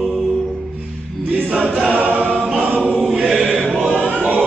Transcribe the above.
Nditsata mawu Yehova.